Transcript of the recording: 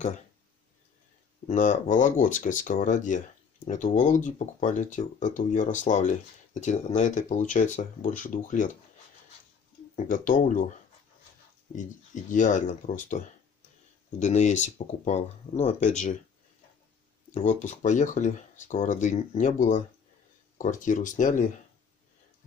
На вологодской сковороде. Эту в Вологде покупали, эту в Ярославле. На этой получается больше 2 лет. Готовлю. Идеально просто. В ДНС покупал. Но опять же, в отпуск поехали, сковороды не было, квартиру сняли.